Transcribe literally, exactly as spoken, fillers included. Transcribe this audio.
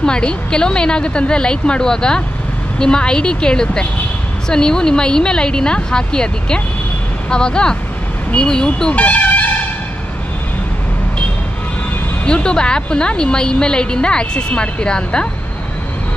ಮಾಡಿ. ಕೆಲವೊಮ್ಮೆ ಏನಾಗುತ್ತೆ ಅಂದರೆ ಲೈಕ್ ಮಾಡುವಾಗ ನಿಮ್ಮ I D ಕೇಳುತ್ತೆ. ಸೊ ನೀವು ನಿಮ್ಮ ಇಮೇಲ್ I ಡಿನ ಹಾಕಿ ಅದಕ್ಕೆ. ಆವಾಗ ನೀವು ಯೂಟ್ಯೂಬ್ ಯೂಟ್ಯೂಬ್ ಆ್ಯಪನ್ನ ನಿಮ್ಮ ಇಮೇಲ್ I ಡಿಯಿಂದ access ಮಾಡ್ತೀರಾ ಅಂತ.